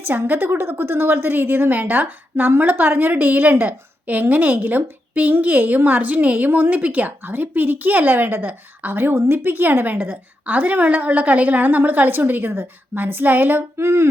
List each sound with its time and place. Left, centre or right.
0.0 s a woman's voice: right
10.4 s a woman's voice: right
13.7 s a sound: right